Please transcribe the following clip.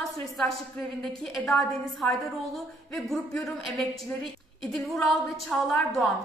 Süresiz açlık grevindeki Eda Deniz Haydaroğlu ve Grup Yorum emekçileri İdil Vural ve Çağlar Doğan.